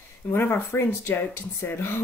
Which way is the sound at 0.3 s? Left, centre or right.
Left.